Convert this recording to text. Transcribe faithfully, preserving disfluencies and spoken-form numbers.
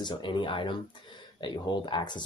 So any item that you hold acts as